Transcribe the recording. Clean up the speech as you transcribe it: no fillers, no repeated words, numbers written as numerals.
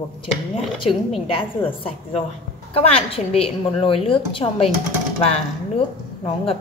Luộc trứng nhé. Trứng mình đã rửa sạch rồi. Các bạn chuẩn bị một nồi nước cho mình và nước nó ngập.